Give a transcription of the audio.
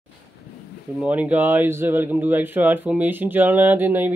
Good morning guys, welcome to Extra Information channel. تے نئی۔